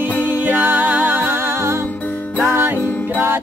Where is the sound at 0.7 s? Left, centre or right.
Right.